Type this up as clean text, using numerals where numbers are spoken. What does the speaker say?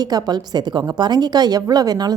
Bulb சேர்த்துக்கோங்க. பரங்கிக்காய் எவ்வளோ வேணாலும்.